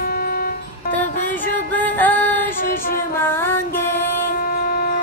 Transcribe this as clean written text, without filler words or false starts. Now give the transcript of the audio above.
तब शुभ आशीष मांगे।